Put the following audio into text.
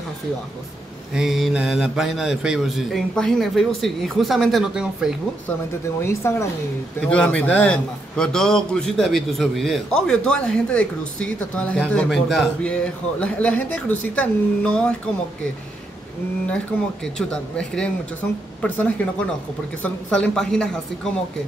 Así bajos. En la página de Facebook, sí. En página de Facebook sí, y justamente no tengo Facebook, solamente tengo Instagram y tengo Y tus amistades, pero todo Crucita ha visto esos videos. Obvio, toda la gente de Crucita, toda la gente de Portoviejo. La gente de Crucita no es como que, chuta, me escriben mucho, son personas que no conozco, porque salen páginas así como que.